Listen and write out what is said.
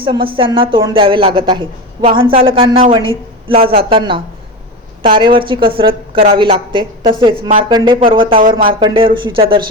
समस्यांना तोंड द्यावे लागत आहे. वाहनचालकांना वणीला जाताना तारेवरची कसरत करावी लागते. तसेच मार्कंडेय पर्वतावर मार्कंडेय ऋषीच्या दर्शन.